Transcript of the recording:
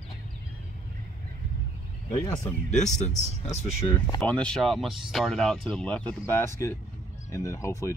They got some distance, that's for sure. On this shot, I must start it out to the left of the basket and then hopefully.